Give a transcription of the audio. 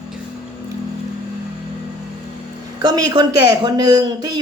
ก็มีคนแก่คนหนึ่งที่